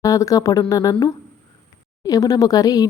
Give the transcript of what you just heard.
అనాథగా పడున్న నన్ను యమునమ్మ గారే.